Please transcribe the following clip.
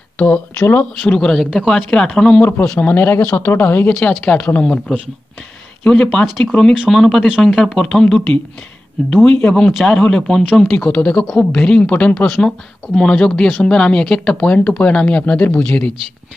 তো চলো শুরু করা যাক। দেখো আজকের 18 নম্বর প্রশ্ন, মানে এর আগে 17টা হয়ে গেছে, আজকে 18 নম্বর প্রশ্ন। কি বলছে, পাঁচটি ক্রমিক সমানুপাতিক সংখ্যার প্রথম দুটি 2 এবং 4 হলে পঞ্চমটি কত? দেখো খুব ভেরি ইম্পর্টেন্ট প্রশ্ন, খুব মনোযোগ দিয়ে শুনবেন, আমি এক একটা point two point আমি আপনাদের বুঝিয়ে দিচ্ছি।